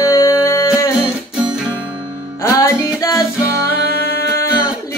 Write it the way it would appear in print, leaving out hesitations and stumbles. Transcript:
Ali das.